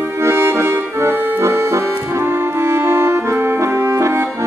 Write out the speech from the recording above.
(no speech)